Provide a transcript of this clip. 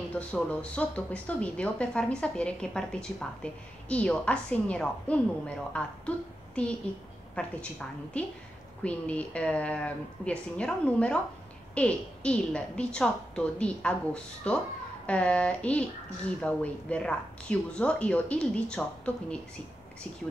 Solo sotto questo video per farmi sapere che partecipate. Io assegnerò un numero a tutti i partecipanti, quindi vi assegnerò un numero e il 18 di agosto il giveaway verrà chiuso. Io il 18, quindi si chiude.